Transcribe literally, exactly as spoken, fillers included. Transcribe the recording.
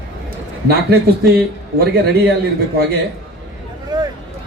ನಾಲ್ಕನೇ ಕುಸ್ತಿವರೆಗೆ ರೆಡಿಯಲ್ಲಿರ್ಬೇಕು ಹಾಗೆ.